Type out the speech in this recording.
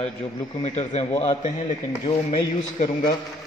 जो ग्लूकोमीटर्स हैं वो आते हैं, लेकिन जो मैं यूज़ करूँगा।